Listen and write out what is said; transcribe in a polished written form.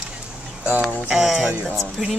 What was I gonna tell you? And that's pretty